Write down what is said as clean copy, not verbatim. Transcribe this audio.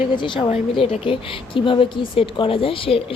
গেছি সবাই মিলে এটাকে কিভাবে কি সেট করা যায়।